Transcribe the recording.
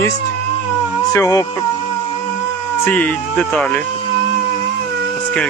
Цієї деталі, оскільки.